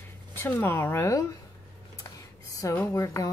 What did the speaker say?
tomorrow. So we're going.